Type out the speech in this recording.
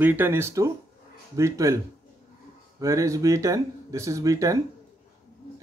B10 is to B12. Where is B10? This is B10.